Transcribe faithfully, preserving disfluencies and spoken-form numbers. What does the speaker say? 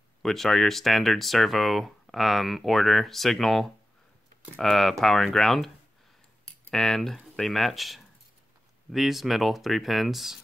which are your standard servo um, order, signal, uh, power, and ground. And they match these middle three pins.